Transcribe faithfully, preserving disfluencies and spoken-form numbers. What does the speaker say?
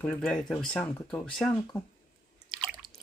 Полюбляєте овсянку, то овсянку.